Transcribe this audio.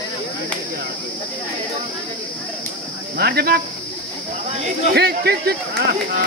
मार दे बाप। ठीक ठीक ठीक।